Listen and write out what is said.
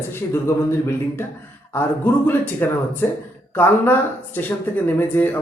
সেই দুর্গা মন্দির বিল্ডিংটা। আর গুরুকুলের ঠিকানা হচ্ছে কালনা স্টেশন থেকে নেমে যে